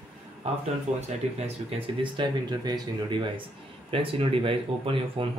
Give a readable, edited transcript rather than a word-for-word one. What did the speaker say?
After phone setting, friends, you can see this type interface in your device. Friends, in your device, open your phone.